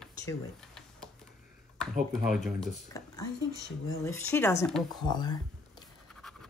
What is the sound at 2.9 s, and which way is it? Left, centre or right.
Speech, centre.